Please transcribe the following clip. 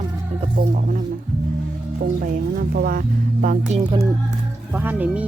เพิ่นก็ปลงออกมานำนะ ปลงใบออกมานำเพราะว่าบางกิ่งเพิ่น บ่ทันได้มี